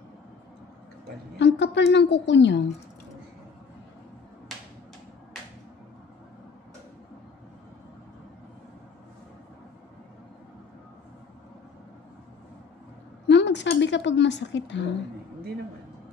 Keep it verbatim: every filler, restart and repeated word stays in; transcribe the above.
Kapal niya. Ang kapal ng kuko niya. Ma'am, magsabi ka pag masakit ha. Hindi naman.